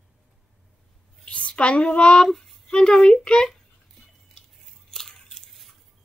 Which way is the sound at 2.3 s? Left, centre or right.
Centre.